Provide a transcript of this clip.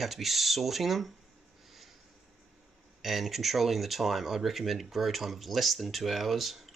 Have to be sorting them and controlling the time. I'd recommend a grow time of less than 2 hours.